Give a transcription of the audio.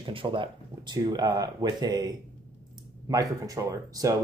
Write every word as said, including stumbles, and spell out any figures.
Control that to uh, with a microcontroller. So.